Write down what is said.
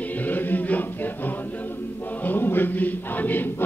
Edide ke uwem mi. Ami.